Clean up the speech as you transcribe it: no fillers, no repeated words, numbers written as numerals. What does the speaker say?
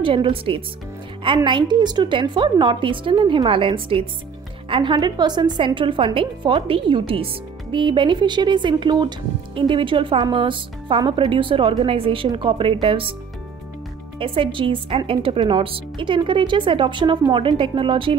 General states and 90:10 for northeastern and Himalayan states, and 100% central funding for the UTs. The beneficiaries include individual farmers, farmer producer organization, cooperatives, SHGs and entrepreneurs. It encourages adoption of modern technology.